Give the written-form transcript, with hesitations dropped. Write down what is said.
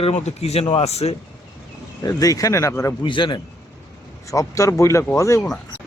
মতো কি যেন আছে, দেখে নেন আপনারা, বুঝে নেন, সব তো আর বইলা কোয়া যাইব না।